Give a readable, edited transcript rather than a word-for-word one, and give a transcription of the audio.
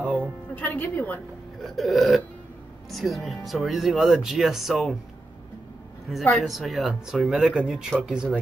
I'm trying to give you one. Excuse me. So we're using all the GSO. Is it GSO? Yeah. So we made like a new truck using like.